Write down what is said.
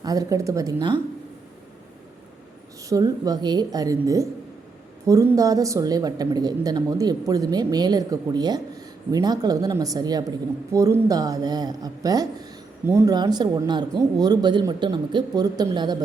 அதற்கடுத்து பார்த்திங்கன்னா சொல் வகையை அறிந்து பொருந்தாத சொல்லை வட்டமிடுக. இந்த நம்ம வந்து எப்பொழுதுமே மேலே இருக்கக்கூடிய வினாக்களை வந்து நம்ம சரியாக படிக்கணும். பொருந்தாத, அப்போ 3 ஆன்சர் ஒன்றா இருக்கும், ஒரு பதில் மட்டும் நமக்கு பொருத்தம் இல்லாத.